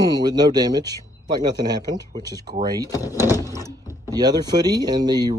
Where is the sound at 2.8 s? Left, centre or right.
Centre.